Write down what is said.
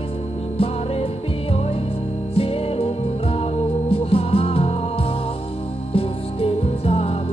Niin parempi ois sielun rauhaa. Tuskin.